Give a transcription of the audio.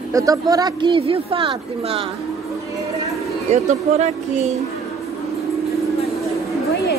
Eu tô por aqui, viu, Fátima? Eu tô por aqui. Banheiro.